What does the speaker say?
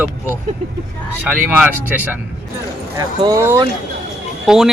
গন্তব্য শালিমার স্টেশন। এখন 1:45।